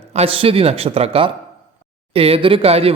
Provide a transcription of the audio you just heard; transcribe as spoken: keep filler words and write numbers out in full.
അശ്വതി നക്ഷത്രക്കാർ. ഏതൊരു കാര്യവും.